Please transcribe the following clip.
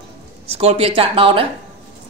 ស្គាល់ពាក្យចាក់ដោតទេ?